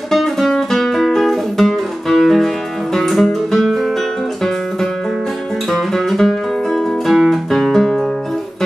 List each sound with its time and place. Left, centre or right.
0.1 s music: centre
5.7 s music: centre